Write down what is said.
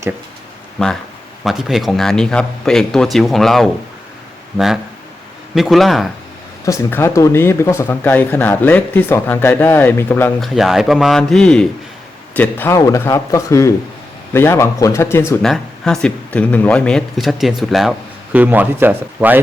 เก็บ มาที่พระเอกของงานนี้ครับพระเอกตัวจิ๋วของเรา นะ นิคูล่าเจ้าสินค้าตัวนี้เป็นกล้องส่องทางไกลขนาดเล็กที่ส่องทางไกลได้มีกำลังขยายประมาณที่ 7 เท่านะครับ ก็คือ ระยะหวังผลชัดเจนสุดนะ 50 ถึง 100 เมตร คือชัดเจนสุดแล้ว คือเหมาะที่จะไว้